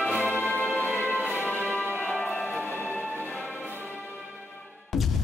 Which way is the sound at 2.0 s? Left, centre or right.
Centre.